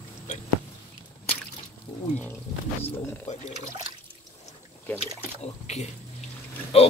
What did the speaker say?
Ui, lompat dia. Okey, ambil. Okey.